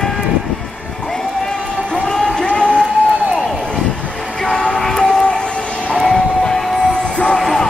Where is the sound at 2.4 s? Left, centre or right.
Left.